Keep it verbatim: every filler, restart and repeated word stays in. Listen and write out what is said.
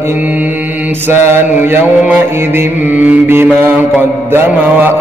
الإنسان يومئذ بما قدم.